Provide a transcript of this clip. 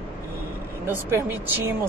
E nos permitimos.